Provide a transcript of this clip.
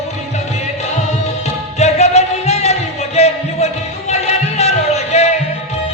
ಸಮೇತ ಜಗವ ನಿಲಯ ಇವಗೆ, ಇವನಿರುವ ಎಲ್ಲರೊಳಗೆ.